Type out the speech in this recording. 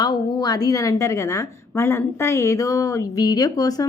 ఊ అది ఇది అని అంటారు కదా, వాళ్ళంతా ఏదో వీడియో కోసం.